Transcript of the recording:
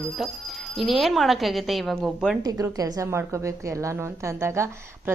ಅಂದ್ಬಿಟ್ಟು ಇನ್ನೇನು ಮಾಡೋಕ್ಕಾಗುತ್ತೆ, ಇವಾಗ ಒಬ್ಬಂಟಿಗರು ಕೆಲಸ ಮಾಡ್ಕೋಬೇಕು ಎಲ್ಲನೂ ಅಂತ ಅಂದಾಗ.